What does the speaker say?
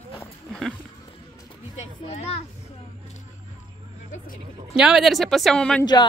Andiamo a vedere se possiamo mangiare.